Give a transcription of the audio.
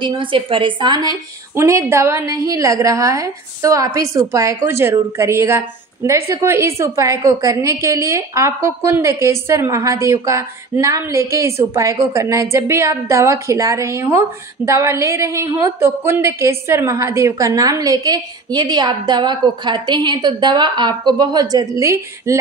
दिनों से परेशान हैं, उन्हें दवा नहीं लग रहा है, तो आप इस उपाय को जरूर करिएगा। दर्शकों, इस उपाय को करने के लिए आपको कुंदकेश्वर महादेव का नाम लेके इस उपाय को करना है। जब भी आप दवा खिला रहे हो, दवा ले रहे हो, तो कुंदकेश्वर महादेव का नाम लेके यदि आप दवा को खाते हैं तो दवा आपको बहुत जल्दी।